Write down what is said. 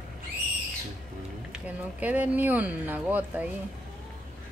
Que no quede ni una gota ahí.